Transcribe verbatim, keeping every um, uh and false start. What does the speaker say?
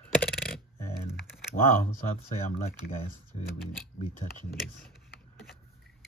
And wow, so I have to say I'm lucky, guys, to be, be touching these.